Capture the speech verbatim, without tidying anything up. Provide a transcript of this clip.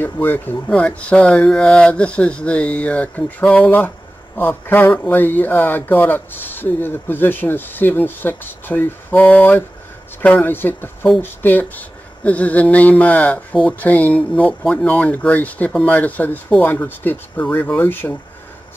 It working. Right, so uh, this is the uh, controller. I've currently uh, got it, the position is seven six two five. It's currently set to full steps. This is a NEMA fourteen zero point nine degree stepper motor, so there's four hundred steps per revolution.